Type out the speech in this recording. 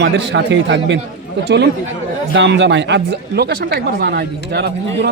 আমাদের সাথেই থাকবেন। তো চলুন দাম জানাই। আজ লোকেশনটা একবার জানাই দিই, যারা দূর।